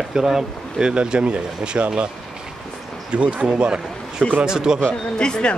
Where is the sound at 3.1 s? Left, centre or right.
Right.